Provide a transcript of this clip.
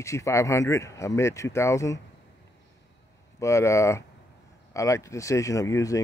GT500, a mid 2000. But I like the decision of using